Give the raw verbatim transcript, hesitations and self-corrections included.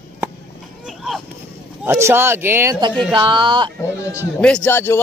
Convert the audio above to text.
अच्छा गेंद तकी का मिस जज हुआ।